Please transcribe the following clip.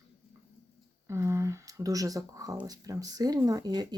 Дуже закохалась прям сильно. І